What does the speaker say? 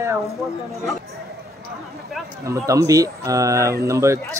நம்ம தம்பி நம்ம.